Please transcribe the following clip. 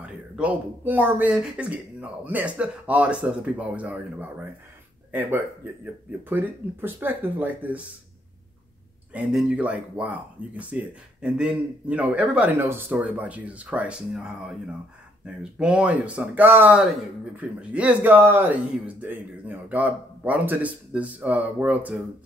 Here. Global warming, it's getting all messed up. All the stuff that people always arguing about, right? And but you put it in perspective like this, and then you're like, wow, you can see it. And then, you know, everybody knows the story about Jesus Christ, and you know how, you know, he was born, he was son of God, and pretty much he is God, and he was, you know, God brought him to this world to